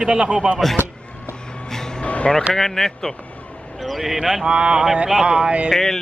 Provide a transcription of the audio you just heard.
Quitar la ropa para coger. Conozcan a Ernesto. El original, no reemplazo. El